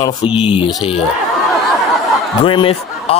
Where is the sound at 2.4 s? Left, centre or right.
Left.